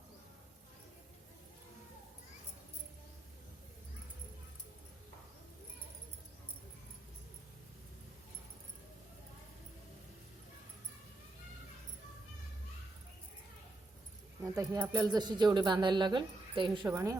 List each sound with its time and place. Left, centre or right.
14.4 s speech: centre